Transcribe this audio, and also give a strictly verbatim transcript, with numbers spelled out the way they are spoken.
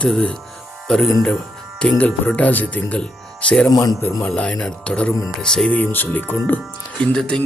அடுத்தது வருகின்ற திங்கள் புரட்டாசி திங்கள் சேரமான் பெருமாள் நாயனார் தொடரும் என்ற செய்தியையும் சொல்லிக்கொண்டு இந்த திங்கள்.